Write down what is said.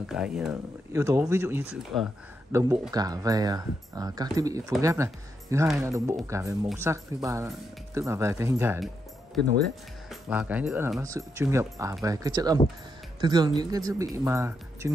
Cái yếu tố ví dụ như sự đồng bộ cả về các thiết bị phối ghép này, thứ hai là đồng bộ cả về màu sắc, thứ ba là, tức là về cái hình thể đấy, kết nối đấy, và cái nữa là nó sự chuyên nghiệp về cái chất âm. Thường thường những cái thiết bị mà chuyên.